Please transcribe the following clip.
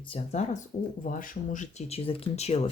Зараз у вашому житті, чи закінчилося?